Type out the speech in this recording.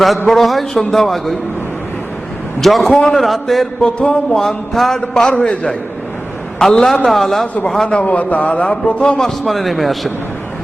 রাত বড় হয়, সন্ধ্যাও আগেই। যখন রাতের প্রথম 1/3 পার হয়ে যায়, আল্লাহ তাআলা সুবহানাহু ওয়া তাআলা প্রথম আসমানে নেমে আসেন।